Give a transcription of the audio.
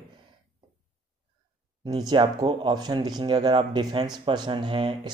नीचे आपको ऑप्शन दिखेंगे। अगर आप डिफेंस पर्सन हैं,